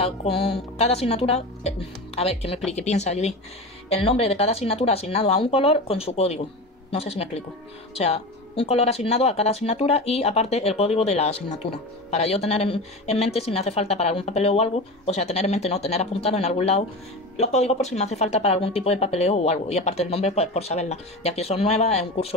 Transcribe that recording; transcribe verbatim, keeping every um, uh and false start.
Con cada asignatura, a ver, que me explique, piensa, Judy. El nombre de cada asignatura asignado a un color con su código. No sé si me explico. O sea, un color asignado a cada asignatura y aparte el código de la asignatura. Para yo tener en, en mente si me hace falta para algún papeleo o algo. O sea, tener en mente, no, tener apuntado en algún lado los códigos por si me hace falta para algún tipo de papeleo o algo. Y aparte el nombre, pues por saberla, ya que son nuevas, es un curso.